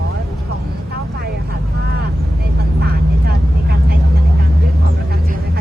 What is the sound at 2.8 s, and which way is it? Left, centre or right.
Vehicle, right.